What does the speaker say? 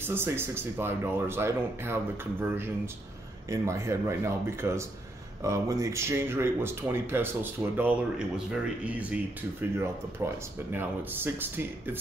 Let's say $65. I don't have the conversions in my head right now because when the exchange rate was 20 pesos to a dollar, it was very easy to figure out the price. But now it's 16. It's